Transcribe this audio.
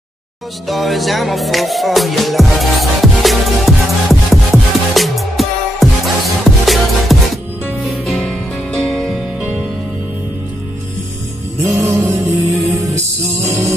Stars, I'm a fool for your love. No one ever saw.